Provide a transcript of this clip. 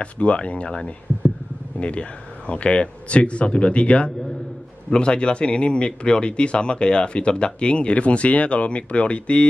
F2 yang nyala nih. Ini dia. Oke, cek 1 2 3. Belum saya jelasin, ini mic priority sama kayak fitur ducking. Jadi fungsinya kalau mic priority